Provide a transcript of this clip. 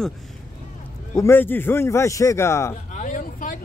O mês de junho vai chegar. Aí eu não faço.